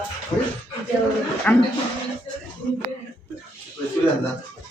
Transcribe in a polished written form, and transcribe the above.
Anu.